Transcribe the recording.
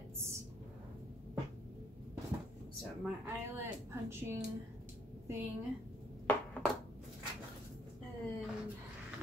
So my eyelet punching thing, and